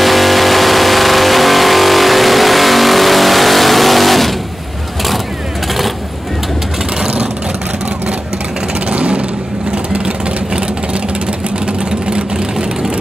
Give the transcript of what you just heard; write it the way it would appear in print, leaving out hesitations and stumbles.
(no speech)